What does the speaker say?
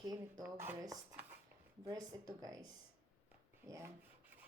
Ito, breast. Breast ito, guys. Yan.